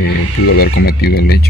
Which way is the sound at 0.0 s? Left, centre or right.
Left.